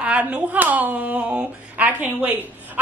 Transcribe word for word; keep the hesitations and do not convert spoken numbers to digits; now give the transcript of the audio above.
Our new home. I can't wait.